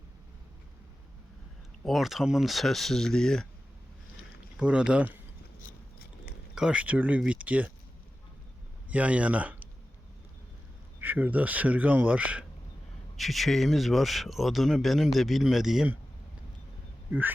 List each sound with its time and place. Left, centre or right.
1.8 s speech: centre
4.5 s speech: centre
6.5 s speech: centre
8.9 s speech: centre
11.0 s a man's voice: right
13.1 s speech: centre
17.1 s speech: right